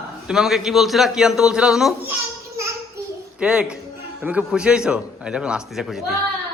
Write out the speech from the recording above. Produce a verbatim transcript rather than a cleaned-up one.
তুমি আমাকে কি বলছিলা, কি আনতে বলছিলা জানো? কেক। তুমি খুব খুশি হয়েছো? এই দেখো নাচতেছে খুশিতে।